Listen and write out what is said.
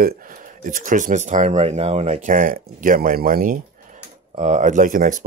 It's Christmas time right now and I can't get my money. I'd like an explanation.